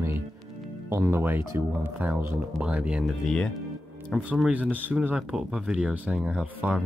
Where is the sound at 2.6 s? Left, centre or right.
Centre.